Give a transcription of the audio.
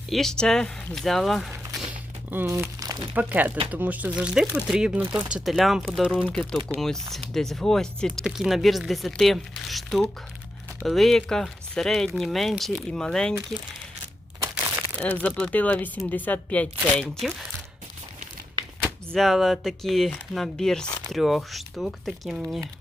І ще взяла пакети, тому що завжди потрібно то вчителям подарунки, то комусь десь в гості. Такий набір з 10 штук. Велика, середні, менші і маленькі. Заплатила 85 центів. Взяла такий набір з трьох штук, такі мені.